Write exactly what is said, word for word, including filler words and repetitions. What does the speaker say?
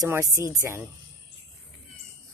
Some more seeds in.